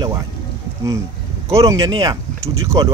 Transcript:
Wach. Koro ng'e niya, tudri kodwa.